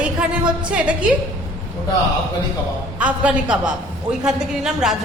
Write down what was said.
এইখানে হচ্ছে এটা কি? ওটা আফগানি কাবাব। আফগানি কাবাব ওইখান থেকে নিলাম।